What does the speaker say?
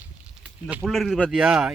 இந்த புல் இருக்குது பார்த்தியா?